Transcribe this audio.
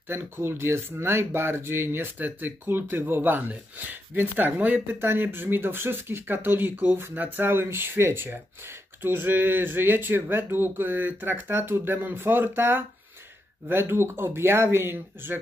Ten kult jest najbardziej niestety kultywowany. Więc tak, moje pytanie brzmi do wszystkich katolików na całym świecie, którzy żyjecie według traktatu de Montforta, według objawień, że